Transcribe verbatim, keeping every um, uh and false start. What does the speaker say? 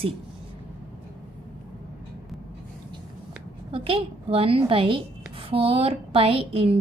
Okay, one by four pi.